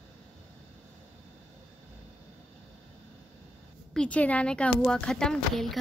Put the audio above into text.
पीछे जाने का हुआ ख़त्म, खेल।